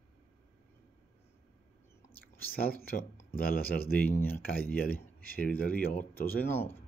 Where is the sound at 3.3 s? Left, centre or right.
Left.